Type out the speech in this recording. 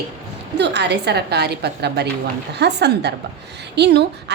ಇದು ಅರೆ ಸರಕಾರಿ ಪತ್ರ ಬರೆಯುವಂತಹ ಸಂದರ್ಭ. ಇನ್ನು.